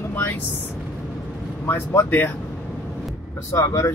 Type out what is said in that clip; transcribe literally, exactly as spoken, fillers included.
Mais, mais moderno. Pessoal, agora